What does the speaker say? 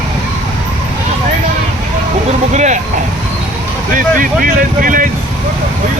ముగ్గురు ముగ్గురే. Three three three lines, three lines.